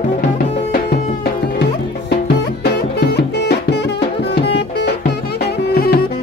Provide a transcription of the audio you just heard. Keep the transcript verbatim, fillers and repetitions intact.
(no speech)